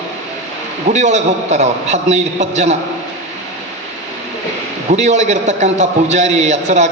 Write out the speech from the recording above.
ಗುಡಿಯೊಳಗೆ ಹೋಗ್ತಾರೆ ಅವ್ರು 15-20 ಜನ. ಗುಡಿಯೊಳಗಿರ್ತಕ್ಕಂಥ ಪೂಜಾರಿ ಎಚ್ಚರ.